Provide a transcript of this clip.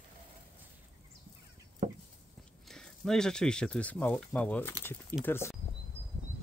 No i rzeczywiście tu jest mało, mało interesujące.